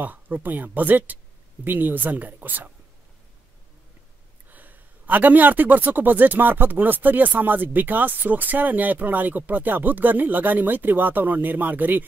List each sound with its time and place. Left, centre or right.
0.0 s speech: right
4.5 s speech: right